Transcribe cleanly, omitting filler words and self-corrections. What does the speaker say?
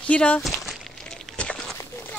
Hira.